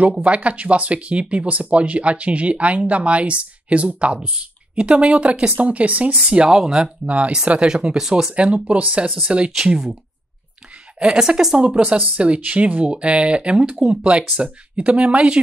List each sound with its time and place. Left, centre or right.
0.2 s speech: right
5.6 s speech: right
6.5 s a woman's voice: centre
7.1 s speech: right
7.7 s speech: centre; by 9.1 s right
11.0 s a woman's voice: centre